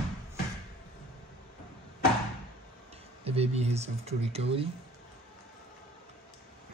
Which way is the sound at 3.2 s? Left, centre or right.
Right.